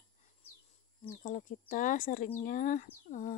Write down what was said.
Nah, kalau kita seringnya